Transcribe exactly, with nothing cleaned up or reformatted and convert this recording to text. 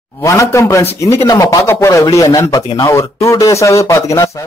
வணக்கம் ஃப்ரெண்ட்ஸ், இன்னைக்கு நம்ம பார்க்க போற வீடியோ என்னன்னு பாத்தீங்கன்னா, ஒரு டூ டேஸாவே பாத்தீங்கன்னா.